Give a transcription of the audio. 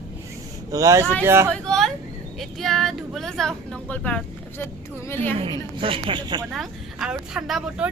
তো গাইছ, এতিয়া হৈ গ'ল, এতিয়া ধুবলৈ যাওঁ দমকল পাৰত। তাৰপিছত ধুই মেলি আহি কিনে বনাম আৰু ঠাণ্ডা বতৰ।